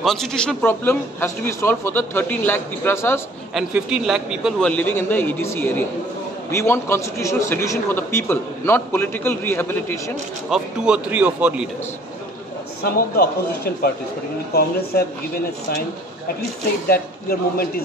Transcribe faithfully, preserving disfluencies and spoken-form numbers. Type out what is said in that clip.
Constitutional problem has to be solved for the thirteen lakh Tiprasas and fifteen lakh people who are living in the A D C area. We want constitutional solution for the people, not political rehabilitation of two or three or four leaders. Some of the opposition parties, particularly Congress, have given a sign, at least said that your movement is